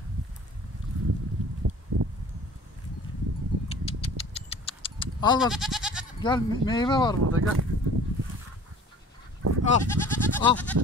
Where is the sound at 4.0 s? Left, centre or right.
Centre.